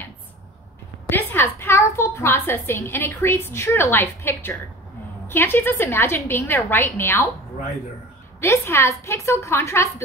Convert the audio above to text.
This has powerful processing and it creates true-to-life picture. Can't you just imagine being there right now? Rider. This has pixel contrast.